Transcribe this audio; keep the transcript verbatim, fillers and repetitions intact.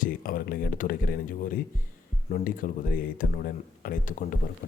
அவர்களுக்கு எடுத்துரைக்கிறேன் என்று கூறி நொண்டிக்கால் குதிரையை தன்னுடன் அழைத்து கொண்டு புறப்பட்டார்.